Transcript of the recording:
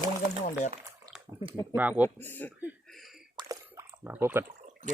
กันฮ้อนแดด บากบ บากบกับ